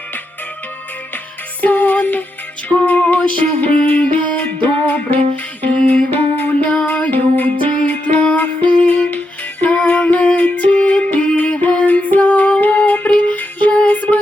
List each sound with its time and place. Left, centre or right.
1.6 s music: left